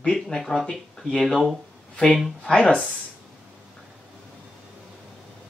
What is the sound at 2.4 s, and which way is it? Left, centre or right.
Speech, centre.